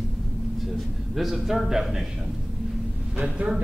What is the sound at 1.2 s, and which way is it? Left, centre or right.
Speech, centre.